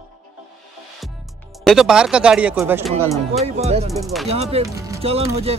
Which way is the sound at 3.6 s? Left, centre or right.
Centre.